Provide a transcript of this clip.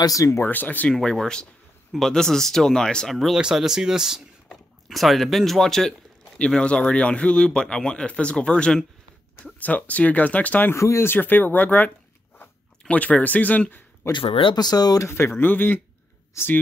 I've seen worse. I've seen way worse. But this is still nice. I'm really excited to see this. Excited to binge watch it, even though it's already on Hulu, but I want a physical version. So, see you guys next time. Who is your favorite Rugrat? What's your favorite season? What's your favorite episode? Favorite movie? See you.